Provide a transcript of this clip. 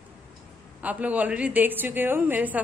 आप लोग ऑलरेडी देख चुके हो मेरे सब।